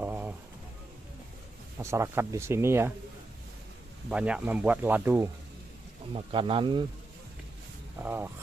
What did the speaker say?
Masyarakat di sini ya banyak membuat ladu, makanan.